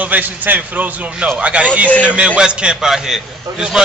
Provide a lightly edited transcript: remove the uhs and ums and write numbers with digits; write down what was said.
Elevation Entertainment, for those who don't know, I got an East and the Midwest camp out here. This run.